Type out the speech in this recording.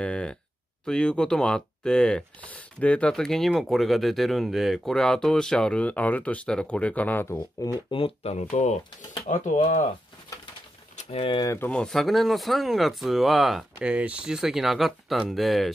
ということもあって、データ的にもこれが出てるんで、これ後押しあるとしたらこれかなと思ったのと、あとは、もう昨年の3月は、七石なかったんで、